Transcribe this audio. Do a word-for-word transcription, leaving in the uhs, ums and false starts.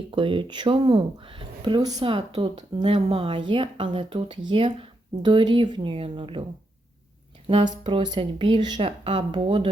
Чому? Плюса тут немає, але тут є дорівнює нулю. Нас просять більше або.